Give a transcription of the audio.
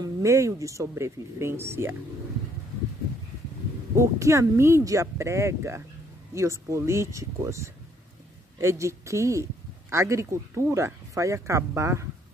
Meio de sobrevivência. O que a mídia prega e os políticos é de que a agricultura vai acabar.